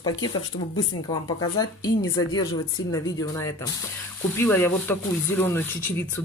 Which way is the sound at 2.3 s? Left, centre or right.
Centre.